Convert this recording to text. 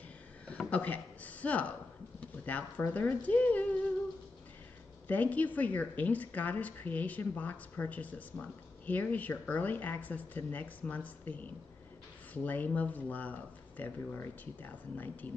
Okay, so without further ado, thank you for your Inked Goddess Creation Box purchase this month. Here is your early access to next month's theme, Flame of Love, February 2019.